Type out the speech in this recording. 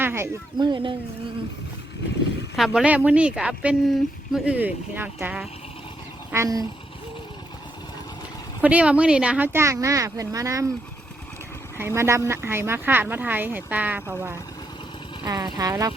ให้อีกมื้อหนึ่ง ถ้าบ่แล้วมื้อนี้ก็เอาเป็นมื้ออื่นพี่น้องจ้า อัน พอดีว่ามื้อนี้นะเขาจ้างหน้าเพิ่นมานำ ให้มาดำนาให้มาคาดมาไทยให้ตาเพราะว่า ถ้าเรา